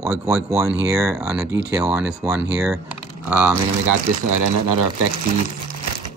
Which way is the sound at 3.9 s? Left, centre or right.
Right.